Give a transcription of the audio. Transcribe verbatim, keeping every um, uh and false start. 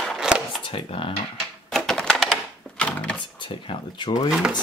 Let's take that out and take out the droid.